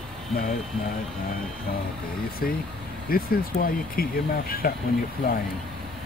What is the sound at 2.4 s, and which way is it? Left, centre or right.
Speech, left.